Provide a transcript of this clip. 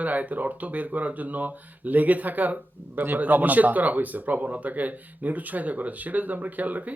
আয়াতের অর্থ বের করার জন্য লেগে থাকার ব্যাপারে নিষেধ করা হয়েছে, প্রবণতাকে নিরুৎসাহিত করেছে, সেটা যদি আমরা খেয়াল রাখি।